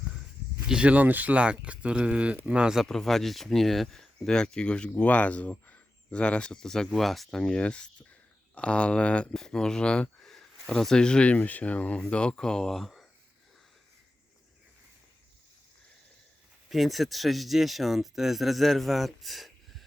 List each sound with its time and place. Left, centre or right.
0.7 s speech: centre
2.8 s speech: centre
9.3 s speech: centre
16.6 s speech: centre